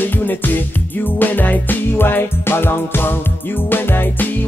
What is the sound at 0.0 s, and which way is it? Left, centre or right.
Music, left.